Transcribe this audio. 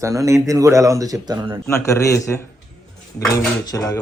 నేను తిని కూడా ఎలా ఉందో చెప్తాను. నా కర్రీ వేసి గ్రేవీ వచ్చేలాగా.